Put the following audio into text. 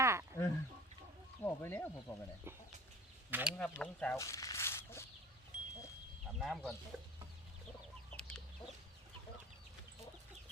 เออ บอกไปแล้วผมบอกไปไหน หลงครับหลงสาว อาบน้ำก่อน